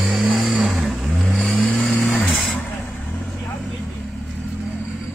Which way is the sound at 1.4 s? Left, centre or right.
Left.